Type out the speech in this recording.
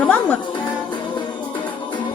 Tamam mı?